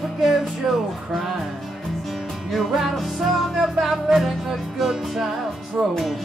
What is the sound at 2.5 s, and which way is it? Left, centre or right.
Music, centre.